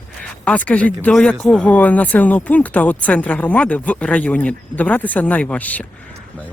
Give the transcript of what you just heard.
А скажіть, Такими до якого населеного пункту, от центра громади в районі, добратися найважче?